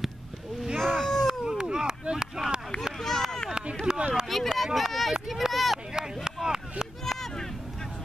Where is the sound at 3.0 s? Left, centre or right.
Centre.